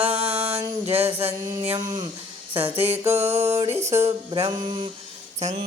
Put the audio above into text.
பாஞ்சசன்யம் சதிகோடிசுப்ரம்.